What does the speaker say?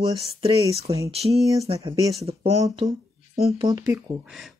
Duas, três correntinhas na cabeça do ponto, um ponto picô.